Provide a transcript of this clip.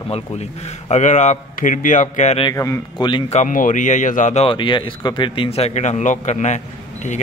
Normal cooling. अगर आप फिर भी आप कह रहे हैं कि हम कूलिंग कम हो रही है या ज़्यादा हो रही है, इसको फिर 3 सेकंड अनलॉक करना है, ठीक है।